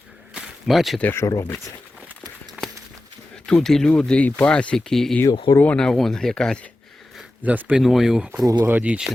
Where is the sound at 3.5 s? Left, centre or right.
Centre.